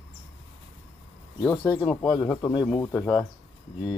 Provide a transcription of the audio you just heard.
E eu sei que não pode, eu já tomei multa já de